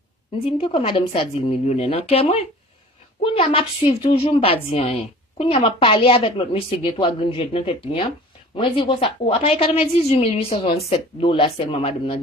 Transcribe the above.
M di, m te kwè madanm sa di l milyonè nan kè mwen. Kounye a m ap swiv toujou, m pa di anyen. Kounye a m ap pale avèk lòt mesye gen 3 grenn jwèt nan tèt li an. Mwen di l konsa, o, apa e 98 867 dola sèlman madanm nan.